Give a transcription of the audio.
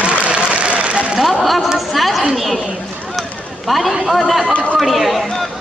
The top of the third inning. Batting order of Korea.